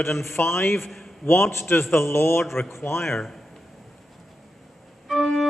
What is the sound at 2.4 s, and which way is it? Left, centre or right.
Speech, centre.